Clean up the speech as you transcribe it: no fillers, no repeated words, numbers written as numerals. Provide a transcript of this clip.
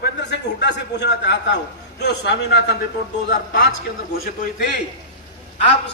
भूपेंद्र सिंह हुड्डा से पूछना चाहता हूं, जो स्वामीनाथन रिपोर्ट 2005 के अंदर घोषित हुई थी, आप।